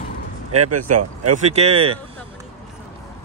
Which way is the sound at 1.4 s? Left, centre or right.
Centre.